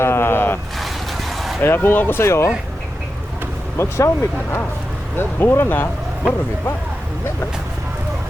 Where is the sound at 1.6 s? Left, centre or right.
Left.